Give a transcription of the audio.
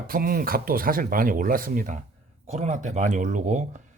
약품 값도 사실 많이 올랐습니다. 코로나 때 많이 오르고.